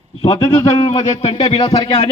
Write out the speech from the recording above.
स्वातंत्र्य चळवळीमध्ये तंट्या भिलासारख्या.